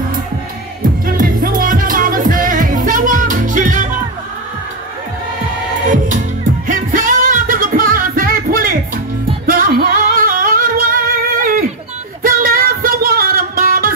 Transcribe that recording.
To listen what the mama say. So what she love. And tell the part, say pull it the hard way. To listen what the mama.